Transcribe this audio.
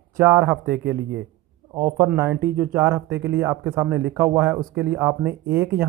4 हफ्ते के लिए। ऑफ़र 90 जो 4 हफ्ते के लिए आपके सामने लिखा हुआ है, उसके लिए आपने एक यहाँ।